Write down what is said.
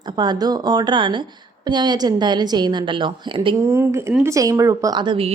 അപ്പോൾ അത് ഓർഡറാണ്. അപ്പോൾ ഞാൻ വിചാരിച്ചു എന്തായാലും ചെയ്യുന്നുണ്ടല്ലോ, എന്ത് ചെയ്യുമ്പോഴും ഇപ്പോൾ അത്.